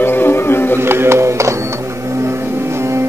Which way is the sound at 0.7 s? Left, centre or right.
Right.